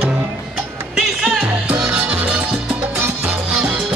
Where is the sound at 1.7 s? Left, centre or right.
Right.